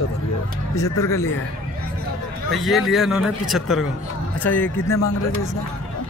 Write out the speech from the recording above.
75 का लिया है भाई, ये लिया इन्होंने 75 का। अच्छा, ये कितने मांग रहे थे इसका?